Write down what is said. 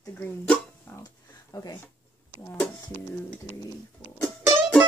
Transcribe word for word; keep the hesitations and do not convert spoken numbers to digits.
The green. Oh, okay. One, two, three, four.